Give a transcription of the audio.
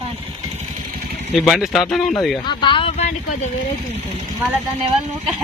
ఈ బండి స్టార్ట్ అనే ఉన్నది ఇక. మా బావ బండి కొద్దిగా వెరైటీ ఉంటుంది, మళ్ళీ దాన్ని ఎవరు.